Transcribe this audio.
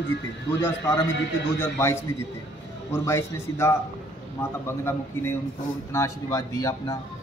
जीते, 2017 में जीते, 2022 में जीते और 22 में सीधा माता बगलामुखी ने उनको इतना आशीर्वाद दिया अपना।